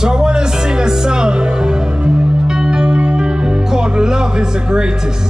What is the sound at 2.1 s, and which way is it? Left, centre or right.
Music, right.